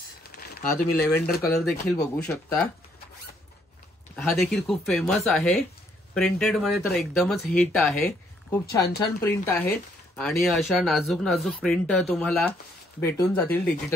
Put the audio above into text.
हा तुम्ही lavender colour देखील बघू शकता. हा देखील खूप फेमस आहे. प्रिंटेड मध्ये तर एकदमच हिट आहे. खूप छान छान प्रिंट आहेत आणि अशा नाजूक नाजूक प्रिंट तुम्हाला भेटून जातील डिजिटल.